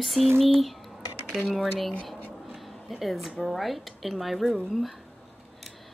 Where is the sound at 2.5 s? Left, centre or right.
Centre.